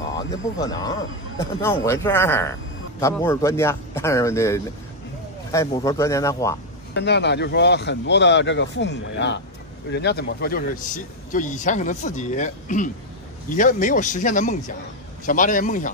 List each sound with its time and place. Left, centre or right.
0.3 s a man's voice: centre
6.9 s a man's voice: left